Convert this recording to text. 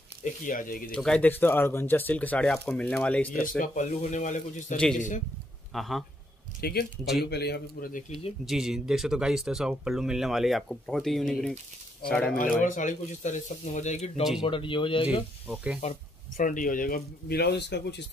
एक ही आ जाएगी। तो गाइस देख सकते हो ऑर्गेन्जा सिल्क साड़ी आपको मिलने वाले इस तरह से। पल्लू होने वाले कुछ इस तरीके से। हाँ हाँ ठीक है, पल्लू पहले यहाँ पे पूरा देख लीजिए। जी जी, देख सकते हो गाइस इस तरह से आपको पल्लू मिलने वाले है, आपको बहुत ही यूनिक यूनिक साड़ी मिलने वाली। साड़ी कुछ इस तरह से हो जाएगी, डाउन बॉर्डर ये हो जाएगा, ओके, और फ्रंट ये हो जाएगा। ब्लाउज इसका कुछ इस